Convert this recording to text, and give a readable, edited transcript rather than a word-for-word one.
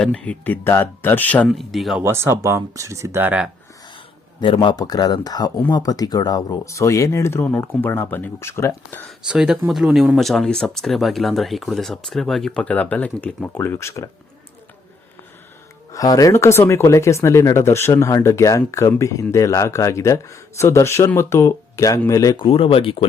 ಹಿಟ್ಟಿದ್ದ ದರ್ಶನ್ ಇದೀಗ ಹೊಸ ಬಾಂಬ್ ಸಿಡಿಸಿದ್ದಾರೆ ನಿರ್ಮಾಪಕರಾದಂತಹ ಉಮಾಪತಿ ಗೌಡ ಅವರು. ಸೊ ಏನು ಹೇಳಿದ್ರು ನೋಡ್ಕೊಂಬರೋಣ ಬನ್ನಿ ವೀಕ್ಷಕರೇ. ಸೊ ಇದಕ್ಕೆ ಮೊದಲು ನೀವು ನಮ್ಮ ಚಾನಲ್ಗೆ ಸಬ್ಸ್ಕ್ರೈಬ್ ಆಗಿಲ್ಲ ಅಂದ್ರೆ ಈ ಕೂಡಲೇ ಸಬ್ಸ್ಕ್ರೈಬ್ ಆಗಿ ಪಕ್ಕದ bell icon click ಮಾಡ್ಕೊಳ್ಳಿ ವೀಕ್ಷಕರೇ. ರೇಣುಕಾಸ್ವಾಮಿ ಕೊಲೆ ಕೇಸ್ನಲ್ಲಿ ನಟ ದರ್ಶನ್ ಅಂಡ್ ಗ್ಯಾಂಗ್ ಕಂಬಿ ಹಿಂದೆ ಲಾಕ್ ಆಗಿದೆ. ಸೊ ದರ್ಶನ್ ಮತ್ತು ಗ್ಯಾಂಗ್ ಮೇಲೆ ಕ್ರೂರವಾಗಿ ಕೊಲೆ.